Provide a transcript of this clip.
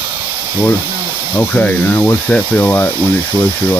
What, okay, now what's that feel like when it's looser?